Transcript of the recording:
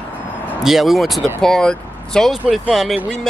Yeah, we went to the park. So it was pretty fun. I mean, we